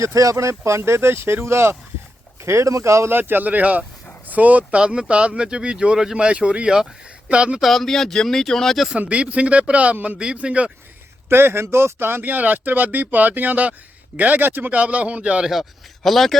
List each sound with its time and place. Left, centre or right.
0.0 s speech: right
2.4 s speech: right
3.1 s speech: right
4.8 s speech: centre
7.6 s speech: centre
9.0 s speech: right
11.3 s speech: right
16.0 s a man's voice: centre